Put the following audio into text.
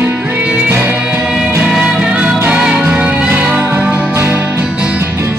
Green, I wait for you.